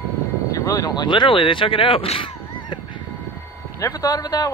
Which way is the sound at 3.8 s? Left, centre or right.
Left.